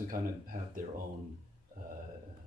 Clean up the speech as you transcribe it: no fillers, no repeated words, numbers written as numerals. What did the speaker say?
Kind of have their own.